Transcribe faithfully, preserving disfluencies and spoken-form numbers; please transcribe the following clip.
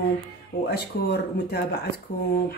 وأشكر متابعتكم.